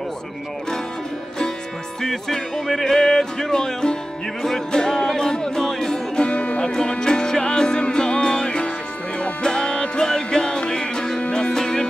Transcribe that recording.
Спаситель умереть героем, не выбрать нам одной из двух. Окончив час земной, встаю врат Вальгаллы, на.